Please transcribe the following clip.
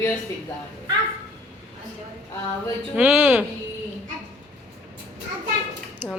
વ્યવસ્થિત ગાવાનું. આવજો.